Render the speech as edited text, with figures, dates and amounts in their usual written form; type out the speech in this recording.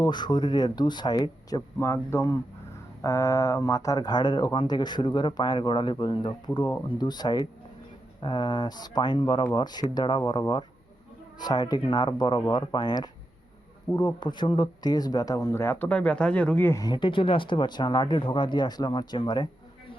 শরীরের দু সাইড, একদম মাথার ঘাড়ের ওখান থেকে শুরু করে পায়ের গোড়ালি পর্যন্ত পুরো দু সাইড, স্পাইন বরাবর, শিরদাঁড়া বরাবর, সায়াটিক নার্ভ বরাবর পায়ের পুরো প্রচণ্ড তেজ ব্যথা বন্ধুরা। এতটাই ব্যথা যে রুগী হেঁটে চলে আসতে পারছে না, লাঠি ঢোকা দিয়ে আসলো আমার চেম্বারে।